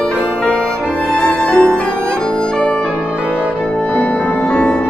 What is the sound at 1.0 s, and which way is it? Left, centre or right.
Music, left.